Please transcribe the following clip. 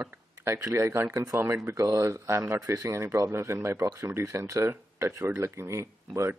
Actually, I can't confirm it because I'm not facing any problems in my proximity sensor. Touchwood, lucky me. But